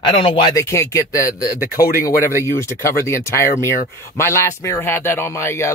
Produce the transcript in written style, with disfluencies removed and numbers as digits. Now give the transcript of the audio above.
I don't know why they can't get the coating or whatever they use to cover the entire mirror. My last mirror had that on my